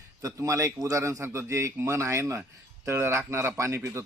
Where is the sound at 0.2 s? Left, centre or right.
Right.